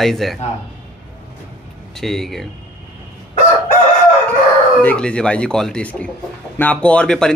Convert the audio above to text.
Size है। हाँ। ठीक है, देख लीजिए भाई जी क्वालिटी इसकी। मैं आपको और भी परिंदे।